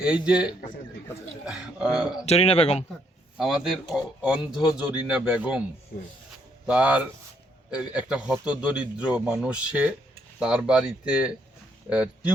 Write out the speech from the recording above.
এই যে জরিনা বেগম, আমাদের অন্ধ জরিনা বেগম, তার একটা হতদরিদ্র মানুষ, সে তার বাড়িতে।